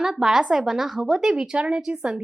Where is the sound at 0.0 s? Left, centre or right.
Centre.